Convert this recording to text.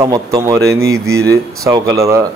സമത്വം ഒരേ നീതിയിൽ ശവക്കല്ലറ.